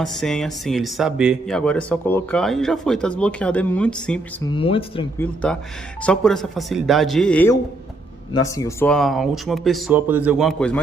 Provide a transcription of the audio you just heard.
Senha sem ele saber. E agora é só colocar e já foi, tá desbloqueado. É muito simples, muito tranquilo, tá? Só por essa facilidade, eu, assim, eu sou a última pessoa a poder dizer alguma coisa, mas